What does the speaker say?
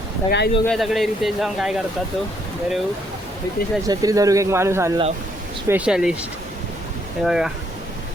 तर काय बघूया तकडे रितेश जाऊन काय करतात तो. बरे, रितेशला छत्री धरून एक माणूस आणला स्पेशालिस्ट. हे बघा.